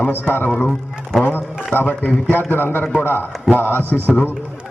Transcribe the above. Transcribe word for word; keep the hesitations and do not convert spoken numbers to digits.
నమస్కారములు. ఆ, కాబట్టి విద్యార్థులందరికీ కూడా నా ఆశీస్సులు.